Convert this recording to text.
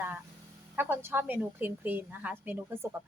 ถ้าคนชอบเมนูคลีนๆนะคะ เมนูเพื่อสุข